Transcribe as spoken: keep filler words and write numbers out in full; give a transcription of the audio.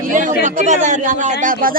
పక్క బజార్. బజార్.